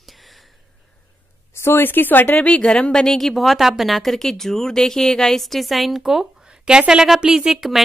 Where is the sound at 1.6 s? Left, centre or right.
Left.